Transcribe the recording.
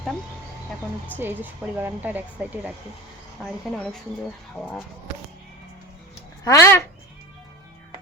এখন হচ্ছে এই যে সুপারি বাগানটার এক সাইডে রাখি। আর এখানে অনেক সুন্দর হাওয়া। হ্যাঁ।